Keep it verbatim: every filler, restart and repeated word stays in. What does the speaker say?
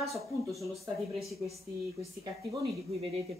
Caso appunto sono stati presi questi, questi cattivoni di cui vedete.